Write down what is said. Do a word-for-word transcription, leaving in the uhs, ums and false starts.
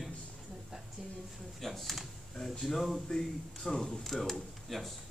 Like bacteria for Yes. Uh, do you know the tunnels were filled? Yes.